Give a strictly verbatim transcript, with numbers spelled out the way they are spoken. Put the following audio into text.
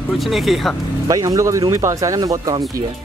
कुछ नहीं किया। भाई हम लोग अभी रूमी पार्क से आए हैं, हमने बहुत काम किया है।